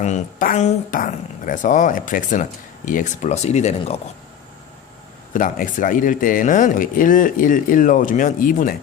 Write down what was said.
빵, 빵. 그래서 fx는 2x 플러스 1이 되는 거고. 그 다음 x가 1일 때에는 여기 1, 1, 1 넣어주면 2분의.